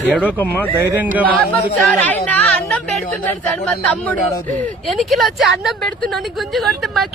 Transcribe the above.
ఏడోకమ్మా, ధైర్యంగా పాపం సార్, ఆయన అన్నం పెడుతున్నాడు సార్. మా తమ్ముడు వెనకలు వచ్చి అన్నం పెడుతున్నాను, గుంజి కొడితే మా.